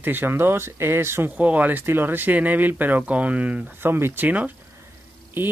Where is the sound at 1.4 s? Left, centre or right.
Centre.